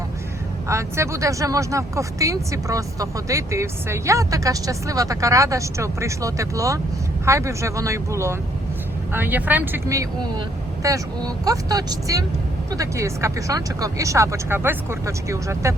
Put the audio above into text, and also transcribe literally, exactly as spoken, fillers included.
А це буде вже можна в кофтинці просто ходити і все. Я така щаслива, така рада, що прийшло тепло. Хай би вже воно й було. А Єфремчик мій у, теж у кофточці, ну такий з капюшончиком і шапочка, без курточки вже.